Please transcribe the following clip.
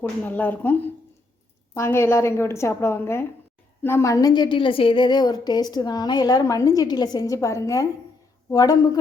கூழ் நல்லாயிருக்கும். வாங்க எல்லோரும் எங்கள் வீட்டுக்கு சாப்பிட வாங்க. நான் மண்ணஞ்சட்டியில் செய்ததே ஒரு டேஸ்ட்டு தான். ஆனால் எல்லோரும் மண்ணஞ்சட்டியில் செஞ்சு பாருங்கள், உடம்புக்கும்.